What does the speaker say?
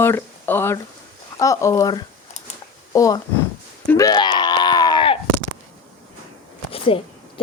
Р, Р, А, Р, О. Все.